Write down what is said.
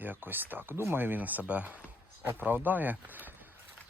Якось так. Думаю, він себе оправдає.